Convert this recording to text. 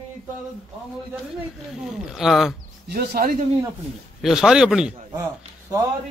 इतनी दूर में। हाँ। ये सारी जमीन अपनी है। ये सारी अपनी है? हाँ, सारी।